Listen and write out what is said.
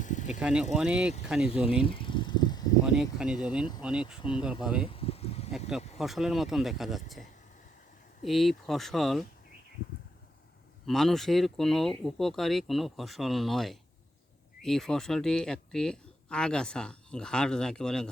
এখানে অনেকখানি জমিন, অনেকখানি জমিন অনেক সুন্দরভাবে একটা ফসলের মতন দেখা যাচ্ছে। এই ফসল মানুষের কোনো উপকারী কোনো ফসল নয়। এই ফসলটি একটি আগাছা ঘাস যাকে বলে।